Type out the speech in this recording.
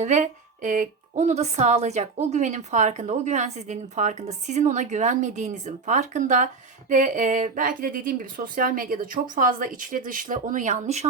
Ve onu da sağlayacak. O güvenin farkında, o güvensizliğinin farkında, sizin ona güvenmediğinizin farkında ve belki de dediğim gibi sosyal medyada çok fazla içli dışlı onu yanlış